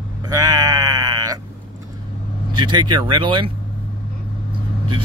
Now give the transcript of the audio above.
Ah. Did you take your Ritalin? Did you